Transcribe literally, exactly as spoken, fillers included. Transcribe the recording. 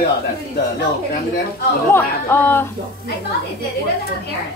Yeah, that the little family there. What? Uh, I thought it did. It doesn't have air.